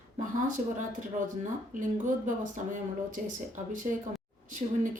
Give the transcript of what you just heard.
మహాశివరాత్రి రోజున లింగోద్భవ సమయంలో చేసే అభిషేకం శివునికి.